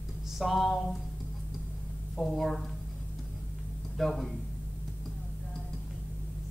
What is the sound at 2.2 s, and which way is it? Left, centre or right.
Speech, centre.